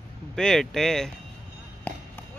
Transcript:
बेटे।